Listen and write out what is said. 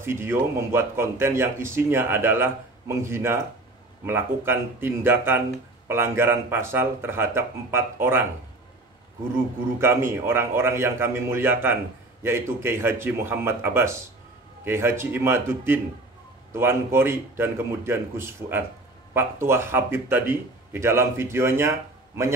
Video membuat konten yang isinya adalah menghina, melakukan tindakan pelanggaran pasal terhadap 4 orang guru-guru kami, orang-orang yang kami muliakan, yaitu Kiai Haji Muhammad Abbas, Kiai Haji Imaduddin, Tuan Kori, dan kemudian Gus Fuad. Pak Tua Habib tadi di dalam videonya.